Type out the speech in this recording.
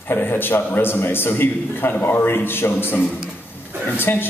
Had a headshot and resume, so he kind of already shown some intention.